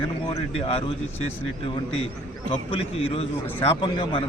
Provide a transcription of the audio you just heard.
జగన్మోహన్ రెడ్డి ఆ రోజు చేసినటువంటి తప్పులకి ఈరోజు ఒక శాపంగా మన